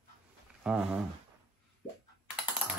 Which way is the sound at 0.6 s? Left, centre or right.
Centre.